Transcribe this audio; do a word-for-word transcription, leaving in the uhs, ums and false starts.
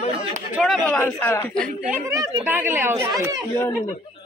छोड़ो बवाल सारा, उठा के ले आओ उसको।